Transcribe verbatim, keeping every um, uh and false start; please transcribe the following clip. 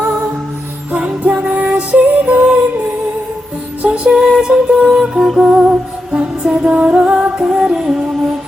한편의 시가 있는 전시회장도 가고 밤새도록 그리움을.